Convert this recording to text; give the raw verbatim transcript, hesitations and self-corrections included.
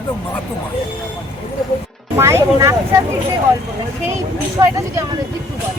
তো মা তো মা। মায়ের নাকচাবির যে গল্পটা, সেই বিষয়টা যদি আমাদেরকে একটু বলেন।